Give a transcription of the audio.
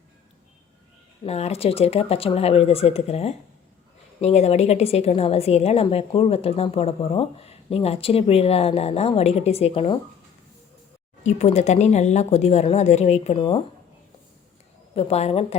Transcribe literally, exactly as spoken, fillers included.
நான் அரைச்சி வச்சுருக்க பச்சை மிளகாய் விழுதை சேர்த்துக்கிறேன். நீங்கள் இதை வடிகட்டி சேர்க்கணும்னு அவசியம் இல்லை. நம்ம கூழ் வத்தல் தான் போட போகிறோம். நீங்கள் அச்சில் பிழிறதா இருந்தால் தான் வடிகட்டி சேர்க்கணும். இப்போ இந்த தண்ணி நல்லா கொதி வரணும். அது வரையும் வெயிட் பண்ணுவோம். இப்போ பாருங்கள்.